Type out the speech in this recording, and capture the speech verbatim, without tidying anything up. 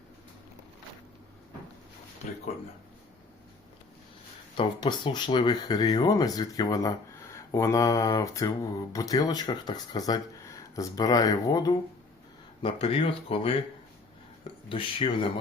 Прикольно. Там в посушливих регіонах, звідки вона, вона в цих бутилочках, так сказати, збирає воду на період, коли дощів немає.